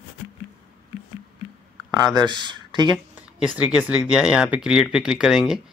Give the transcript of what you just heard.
आदर्श, ठीक है, इस तरीके से लिख दिया है। यहाँ पे क्रिएट पे क्लिक करेंगे।